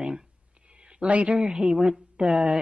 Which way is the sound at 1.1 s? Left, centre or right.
Right.